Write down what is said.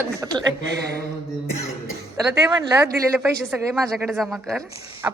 घातलंय. त्याला ते म्हणलं, दिलेले पैसे सगळे माझ्याकडे जमा कर.